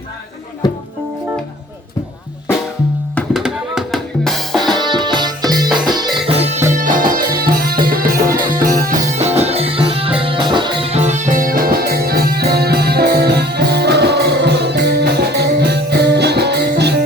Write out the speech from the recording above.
(no speech)